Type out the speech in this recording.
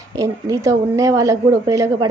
నీతో ఉండే వాళ్ళకు కూడా ఉపయోగపడే.